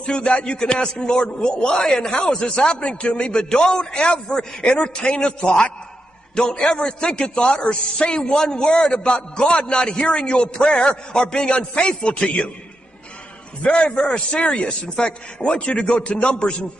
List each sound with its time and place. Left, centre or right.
0.0 s a man's voice: left
13.6 s a man's voice: left